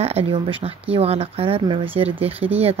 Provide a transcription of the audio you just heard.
اليوم باش نحكيو على قرار من وزير الداخلية.